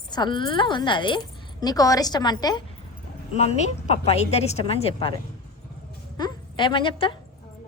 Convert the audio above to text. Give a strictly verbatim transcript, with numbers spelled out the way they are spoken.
చల్లగా ఉంది అది. నీకు ఎవరు ఇష్టం అంటే మమ్మీ పప్ప ఇద్దరు ఇష్టం అని చెప్పాలి. ఉం? ఏమని చెప్తా?